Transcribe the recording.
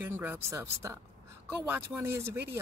Grubsuff stuff. Go watch one of his videos.